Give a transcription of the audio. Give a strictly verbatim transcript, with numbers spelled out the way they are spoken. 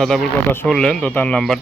আপুর কথা শুনলেন, তো তার নাম্বার।